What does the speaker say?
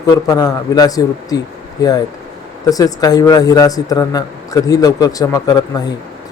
खोरपणा, विलासी वृत्ती हे आहेत. तसेच काही वेळा ही रास इतरांना कधीही लवकर क्षमा करत नाही.